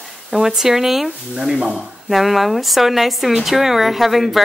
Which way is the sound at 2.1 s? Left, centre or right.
Centre.